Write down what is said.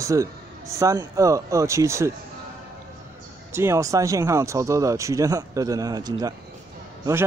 是3227次，经由山线看潮州的区间车在这南河进站。